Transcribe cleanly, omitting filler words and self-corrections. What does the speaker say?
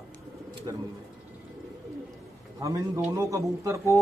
गर्मी में। हम इन दोनों कबूतर को